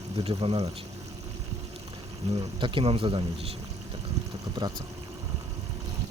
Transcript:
Do drzewa nalać. No, takie mam zadanie dzisiaj. Taka praca.